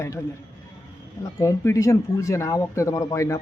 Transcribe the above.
60,000. એટલે કોમ્પિટિશન ફૂલ છે ને આ વખતે તમારો ભાઈ.